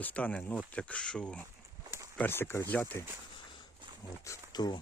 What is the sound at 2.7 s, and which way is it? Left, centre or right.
Speech, left.